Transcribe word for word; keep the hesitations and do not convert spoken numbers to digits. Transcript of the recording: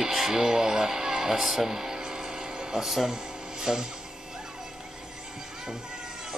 H U L S M S M S M.